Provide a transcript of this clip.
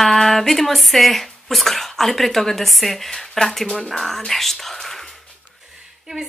Vidimo se uskoro, ali pre toga da se vratimo na nešto. Ja mislim